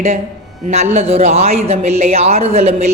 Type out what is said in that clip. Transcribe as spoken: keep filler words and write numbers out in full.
நல்லதொரு ஆயுதம் இல்லை, ஆறுதலும் இல்லை.